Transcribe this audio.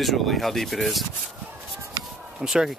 Visually how deep it is. I'm sure I could.